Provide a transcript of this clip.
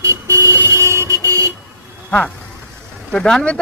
हाँ, तो done with.